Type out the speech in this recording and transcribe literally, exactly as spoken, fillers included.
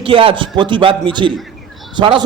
আজ প্রতিবাদ মিছিল সরাসরি।